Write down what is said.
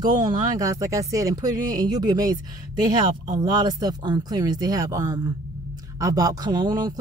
Go online, guys, like I said, and put it in, and you'll be amazed. They have a lot of stuff on clearance. They have I bought cologne on clearance.